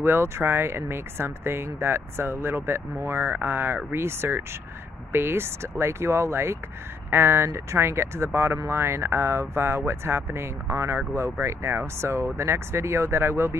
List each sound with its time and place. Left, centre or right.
0.0 s speech: right